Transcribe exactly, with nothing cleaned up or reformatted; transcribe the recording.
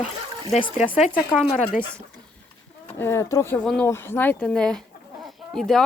Десь трясеться камера, десь е, трохи воно, знаєте, не ідеально.